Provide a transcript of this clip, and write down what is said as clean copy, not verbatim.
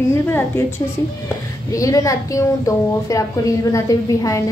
Reel बनाती हूँ, अच्छी सी रील बनाती हूँ, तो फिर आपको रील बनाते हुए बिहाइंड।